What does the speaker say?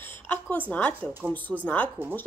Ako znate o kom su znaku, možda